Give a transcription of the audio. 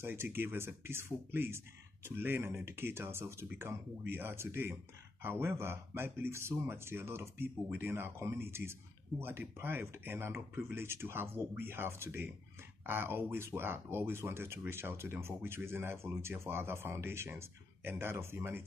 Society gave us a peaceful place to learn and educate ourselves to become who we are today. However, I believe so much there are a lot of people within our communities who are deprived and are not privileged to have what we have today. I always wanted to reach out to them, for which reason I volunteer for other foundations and that of Humanity.